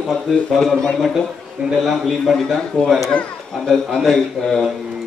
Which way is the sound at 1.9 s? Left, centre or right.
Centre.